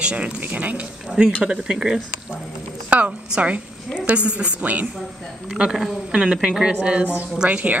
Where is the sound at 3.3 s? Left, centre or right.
Right.